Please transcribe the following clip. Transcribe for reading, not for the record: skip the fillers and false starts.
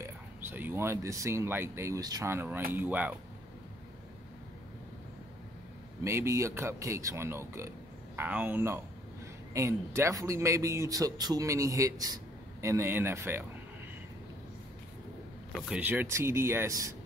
So you wanted to seem like they was trying to run you out. Maybe your cupcakes weren't no good. I don't know. And definitely maybe you took too many hits in the NFL. Because your TDS